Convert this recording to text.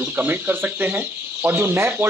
Comment कर सकते हैं। और जो नए।